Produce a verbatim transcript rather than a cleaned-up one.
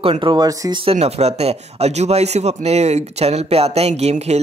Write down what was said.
Controversy से नफरत है। अज्जू भाई सिर्फ अपने चैनल पे आते हैं, गेम खेल।